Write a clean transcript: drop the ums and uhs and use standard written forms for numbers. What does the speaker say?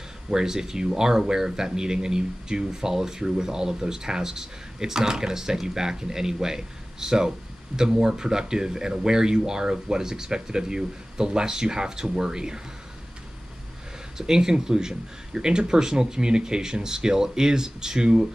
Whereas if you are aware of that meeting and you do follow through with all of those tasks, it's not going to set you back in any way. So the more productive and aware you are of what is expected of you, the less you have to worry. So in conclusion, your interpersonal communication skill is to